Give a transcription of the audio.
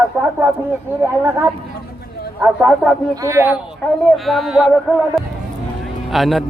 อักษรตัวพีสีแดงนะครับ อักษรตัวพีสีแดงให้รีบนำวัวไปขึ้นรถ Not.